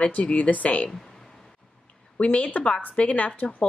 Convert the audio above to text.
To do the same. We made the box big enough to hold